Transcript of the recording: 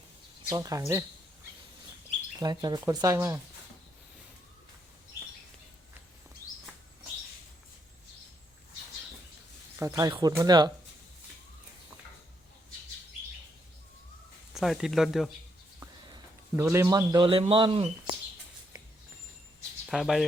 สองข้างเด้ หลังจากไปขนทรายมา ปลาไทยขุดหมดแล้ว ทรายติดรถอยู่ โดเรมอน โดเรมอน ทาใบ